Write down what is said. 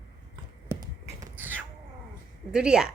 누리야.